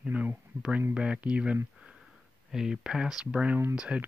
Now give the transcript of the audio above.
Bring back even a past Browns head